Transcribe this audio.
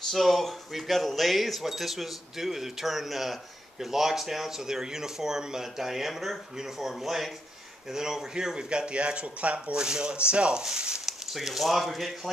So we've got a lathe. What this was do is turn your logs down so they're uniform diameter, uniform length. And then over here we've got the actual clapboard mill itself. So your log would get